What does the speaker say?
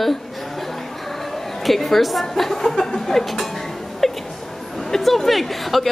Cake first. It's so big. Okay.